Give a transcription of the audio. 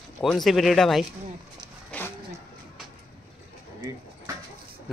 कौन सी ब्रीड है भाई?